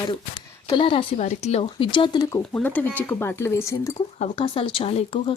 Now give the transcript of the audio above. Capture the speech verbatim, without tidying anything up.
తులారాశి వారిలో విద్యార్థులకు ఉన్నత విద్యకు బాటలు వేసేందుకు అవకాశాలు చాలా ఎక్కువగా.